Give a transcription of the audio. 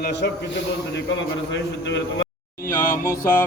সব কিছু ভুল ত্রুটি ক্ষমা করে সহি শুদ্ধ করে তোমার। ইয়া।